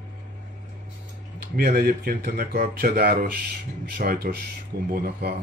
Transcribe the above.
Milyen egyébként ennek a cheddaros, sajtos kombónak a